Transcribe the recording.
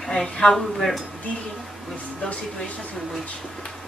How we were dealing with those situations in which